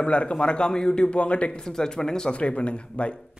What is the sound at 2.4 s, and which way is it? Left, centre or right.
Speech, left.